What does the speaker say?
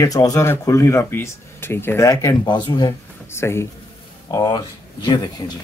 ये ट्राउजर है, खुल नहीं रहा पीस, ठीक है। बैक एंड बाजू है, सही। और ये देखें जी।